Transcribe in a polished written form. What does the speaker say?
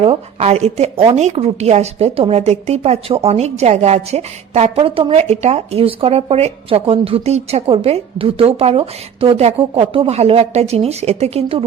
আর এতে অনেক রুটি আসবে, তোমরা দেখতেই পাচ্ছ অনেক জায়গা আছে। তারপরে তোমরা এটা ইউজ করার পরে যখন ধুতে ইচ্ছা করবে ধুতেও পারো। তো দেখো কত ভালো একটা জিনিস, এতে কিন্তু।